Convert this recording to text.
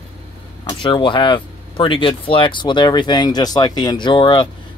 I'm sure we'll have pretty good flex with everything, just like the Injora.